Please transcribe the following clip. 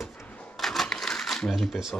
I mean, I think they sell